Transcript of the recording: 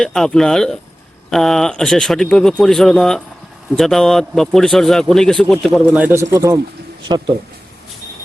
আপনার সে সঠিকভাবে পরিচালনা, যাতায়াত বা পরিচর্যা কোনো কিছু করতে পারবে না, এটা হচ্ছে প্রথম শর্ত।